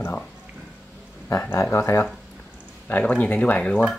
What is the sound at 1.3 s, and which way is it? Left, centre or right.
Speech, left.